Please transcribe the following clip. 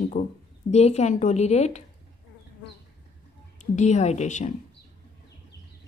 को। They can tolerate dehydration.